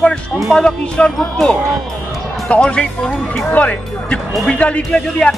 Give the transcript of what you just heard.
করে সম্পাদক ঈশ্বর গুপ্ত। তখন সেই তরুণ ঠিক করে যে কবিতা লিখলে যদি